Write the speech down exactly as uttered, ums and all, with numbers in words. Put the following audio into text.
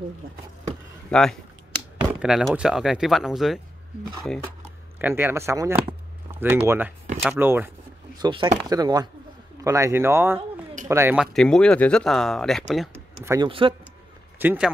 Đây, cái này là hỗ trợ, cái này tiếp vặn không dưới. Cái, cái anten bắt sóng nhá. Dây nguồn này, táp lô này, xốp sách rất là ngon. Con này thì nó, con này mặt thì mũi nó thì rất là đẹp nhá. Phải nhôm xước chín trăm.